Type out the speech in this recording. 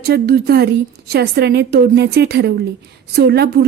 दुधारी शस्त्राने तोडण्याचे ठरवले. सोलापूर.